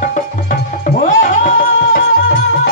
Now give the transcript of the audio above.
ओ।